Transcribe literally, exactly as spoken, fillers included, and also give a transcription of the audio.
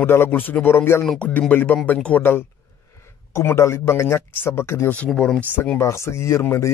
Mu dalagul, suñu borom yàlla na nga ko dimbali ba mu bañ koo dal. Ku mu dal it ba nga ñàkk ci sa bakkan, yow suñu borom, ci sa mbaax, sa yërmande.